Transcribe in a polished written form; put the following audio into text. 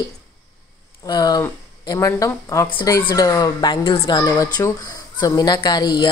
ఏమంటాం oxidised bangles కానివ్వచ్చు, so meenakari.